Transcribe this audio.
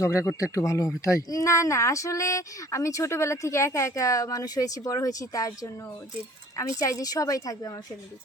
ঝগড়া করতে একটু ভালো হবে তাই? না না, আসলে আমি ছোটবেলা থেকে একা একা মানুষ হয়েছি, বড় হয়েছি, তার জন্য যে আমি চাই যে সবাই থাকবে আমার ফ্যামিলি।